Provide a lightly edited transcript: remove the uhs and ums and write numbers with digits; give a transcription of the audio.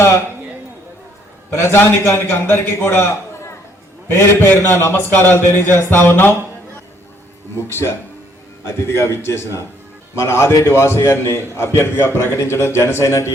ప్రజానికానికి అందరికీ కూడా పేరు పేరున నమస్కారాలు తెలియజేస్తా ఉన్నాం. ముఖ్య అతిథిగా విచ్చేసిన మన ఆదిరెడ్డి వాసు గారిని అభ్యర్థిగా ప్రకటించడం జనసేన.